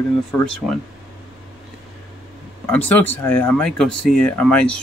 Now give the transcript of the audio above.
Than the first one. I'm so excited. I might go see it. I might.